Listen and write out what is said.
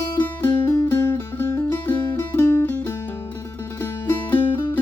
(no speech)